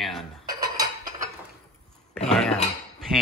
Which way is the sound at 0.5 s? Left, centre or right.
Centre.